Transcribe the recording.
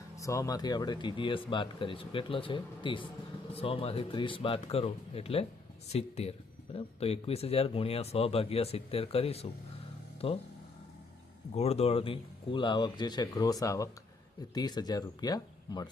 100માંથી આપણે ટીડીએસ બાદ કરીશું. કેટલો છે? 30. 100માંથી 30 બાદ કરો એટલે 70, બરાબર? તો 21,000 ગુણ્યા 100 ભાગ્યા 70 કરીશું તો ઘોડદોડની કુલ આવક જે છે, ગ્રોસ આવક, એ 30,000 રૂપિયા મળશે.